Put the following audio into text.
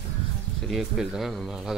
சிறிய கோயில் தான், ரொம்ப அழகாக.